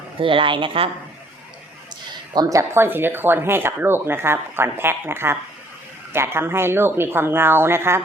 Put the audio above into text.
คืออะไรนะครับ ผมจะพ่นซิลิโคนให้กับลูกนะครับ ก่อนแพ็คนะครับ จะทำให้ลูกมีความเงานะครับ